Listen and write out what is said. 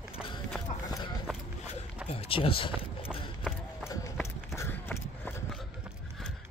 Oh, cheers.